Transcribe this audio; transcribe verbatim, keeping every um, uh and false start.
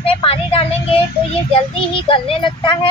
में पानी डालेंगे तो ये जल्दी ही गलने लगता है।